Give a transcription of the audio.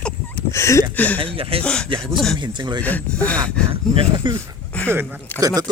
อยากให้ผู้ชมเห็นจังเลยก็น่ารักนะเนี่ยเขินมากเขินซะ.